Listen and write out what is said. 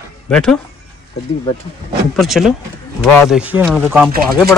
बैठो, गद्दी पे बैठो, ऊपर चलो। वाह देखिए उन्होंने तो काम को आगे बढ़ा।